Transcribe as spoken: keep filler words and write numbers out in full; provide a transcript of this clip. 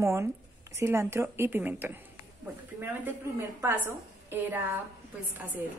Limón, cilantro y pimentón. Bueno, primeramente el primer paso era pues hacer